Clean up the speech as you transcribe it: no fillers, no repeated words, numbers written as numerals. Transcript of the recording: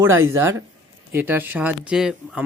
Raiser, এটার সাহায্যে।